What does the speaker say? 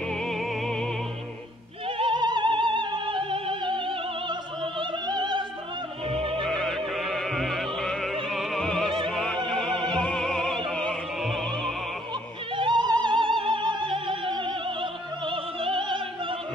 E che l'eterna spagnuola.